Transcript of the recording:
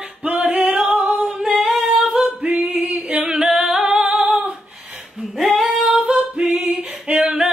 But it'll never be enough, never be enough.